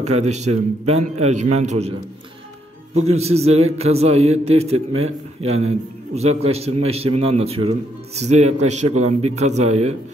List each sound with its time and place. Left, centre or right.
0.0 s a man's voice: right
3.2 s a man's voice: right